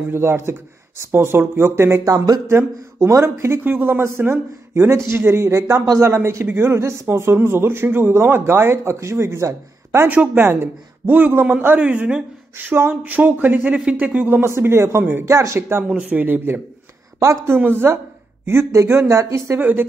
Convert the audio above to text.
Videoda artık sponsorluk yok demekten bıktım. Umarım Click uygulamasının yöneticileri, reklam pazarlama ekibi görür de sponsorumuz olur. Çünkü uygulama gayet akıcı ve güzel. Ben çok beğendim. Bu uygulamanın arayüzünü şu an çoğu kaliteli fintech uygulaması bile yapamıyor. Gerçekten bunu söyleyebilirim. Baktığımızda yükle, gönder, iste ve öde.